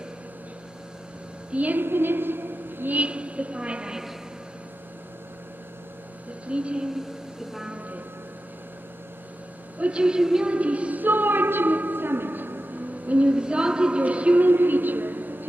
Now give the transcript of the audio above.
The infinite creates the finite, the fleeting, the bounded. But your humility soared to its summit when you exalted your human creature.